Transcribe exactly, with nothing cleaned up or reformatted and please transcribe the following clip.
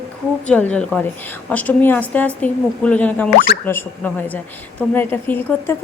খুব জ্বলজ্বল করে। অষ্টমী আসতে আসতেই মুখগুলো যেন কেমন শুকনো শুকনো হয়ে যায়। তোমরা এটা ফিল করতে।